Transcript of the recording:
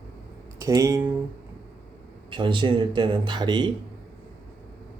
개인 변신일 때는 다리.